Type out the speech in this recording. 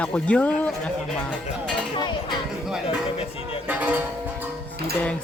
ก็เยอะนะครับมา สีแดง